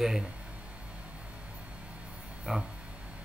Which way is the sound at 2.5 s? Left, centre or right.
Centre.